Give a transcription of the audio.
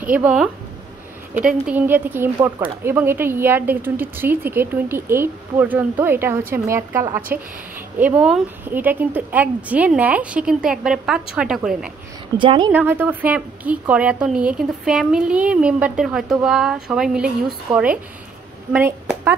এবং এটা কিন্তু ইন্ডিয়া থেকে ইম্পোর্ট করা। এবং এটা ইয়ার দেখে 23 থেকে 28 পর্যন্ত এটা হচ্ছে মেয়াদকাল আছে। এবং এটা কিন্তু এক যে নেয় সে কিন্তু একবারে 5-6টা করে নেয়। জানি না হয়তো বা কী করে এত নিয়ে, কিন্তু ফ্যামিলি মেম্বারদের হয়তো বা সবাই মিলে ইউজ করে, মানে 5।